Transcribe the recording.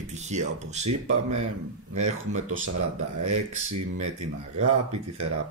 Επιτυχία όπως είπαμε, έχουμε το 46 με την αγάπη, τη θεραπεία.